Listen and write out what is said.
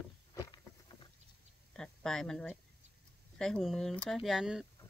ตัดปลายมันไว้ ใส่ถุงมือนะคะ ย้าน